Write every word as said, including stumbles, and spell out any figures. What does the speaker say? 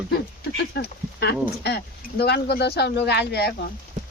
আচ্ছা, দোকান কোথাও সব লোক আসবে এখন।